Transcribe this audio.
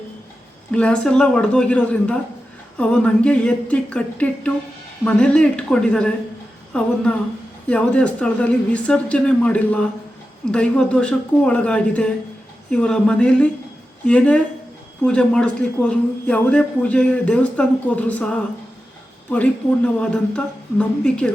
ಗ್ಲಾಸೆಲ್ಲ ಒಡೆದೋಗಿರೋದ್ರಿಂದ ಅವನ್ನ ಹಂಗೆ ಎತ್ತಿ ಕಟ್ಟಿಟ್ಟು ಮನೆಯಲ್ಲೇ ಇಟ್ಕೊಂಡಿದ್ದಾರೆ. ಅವನ್ನು ಯಾವುದೇ ಸ್ಥಳದಲ್ಲಿ ವಿಸರ್ಜನೆ ಮಾಡಿಲ್ಲ. ದೈವ ದೋಷಕ್ಕೂ ಒಳಗಾಗಿದೆ. ಇವರ ಮನೆಯಲ್ಲಿ ಏನೇ ಪೂಜೆ ಮಾಡಿಸ್ಲಿಕ್ಕೆ ಹೋದರೂ, ಯಾವುದೇ ಪೂಜೆಗೆ ದೇವಸ್ಥಾನಕ್ಕೆ ಹೋದರೂ ಸಹ ಪರಿಪೂರ್ಣವಾದಂಥ ನಂಬಿಕೆ.